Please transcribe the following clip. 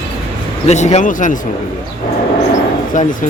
দেশি খামো, চাইনিজ খামো। চাইনিজ।